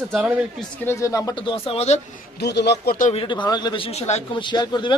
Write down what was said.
যারা নেবেন একটু স্ক্রিনে যে নাম্বারটা দেওয়া আছে আমাদের, দ্রুত নক করতে হবে। ভিডিওটি ভালো লাগলে বেশি বেশি like, comment, share করে দেবেন।